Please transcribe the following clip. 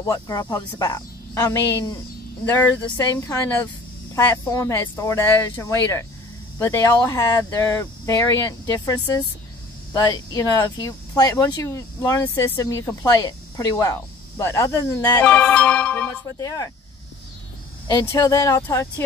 What Grubhub's about. I mean, they're the same kind of platform as DoorDash and Waitr, but they all have their variant differences. But, you know, if you play, once you learn the system, you can play it pretty well. But other than that, that's pretty much what they are. Until then, I'll talk to you.